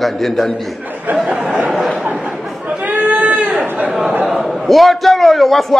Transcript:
Ndiyenda ndiye woteroyo wafu.